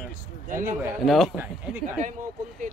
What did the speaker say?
Anywhere. No. Anytime. Anytime.